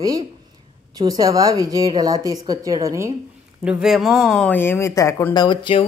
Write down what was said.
చూసావా విజయుడు ఎలా తీసుకొచ్చాడని, నువ్వేమో ఏమీ తేకుండా వచ్చావు.